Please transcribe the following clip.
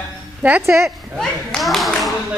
That's it.